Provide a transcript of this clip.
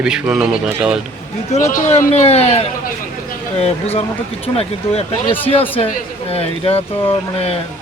বিস্ফোরণের মতন একটা আওয়াজ। ভিতরে তো এমনি বোঝার মতো কিছু না, কিন্তু একটা এসি আছে, এটা তো মানে।